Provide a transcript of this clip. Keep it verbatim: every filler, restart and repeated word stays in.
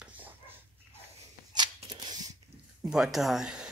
But, uh,